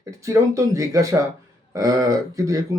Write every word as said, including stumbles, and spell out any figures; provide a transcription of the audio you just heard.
এটা চিরন্তন জিজ্ঞাসা, কিন্তু এর কোনো।